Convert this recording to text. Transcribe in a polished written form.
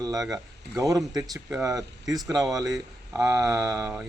లాగా గౌరవం తెచ్చి తీసుకురావాలి.